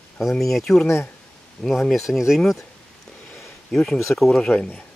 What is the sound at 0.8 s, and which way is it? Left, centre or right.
Speech, left.